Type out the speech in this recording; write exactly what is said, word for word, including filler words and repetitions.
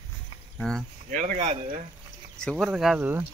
ఏడది కాదు, చివరిది కాదు.